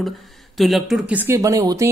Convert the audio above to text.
तो इलेक्ट्रोड किसके बने होते हैं?